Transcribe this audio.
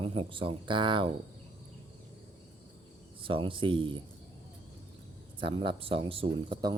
26 29 24สำหรับ 20 ก็ต้อง